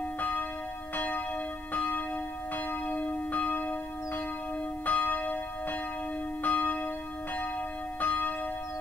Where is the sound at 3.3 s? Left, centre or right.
Left.